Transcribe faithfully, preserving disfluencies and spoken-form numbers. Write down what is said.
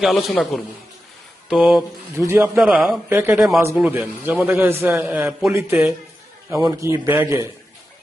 আলোচনা করব। তো যদি আপনারা প্যাকেটে মাছগুলো দেন, যেমন দেখা যাচ্ছে পলিতে, এমনকি ব্যাগে।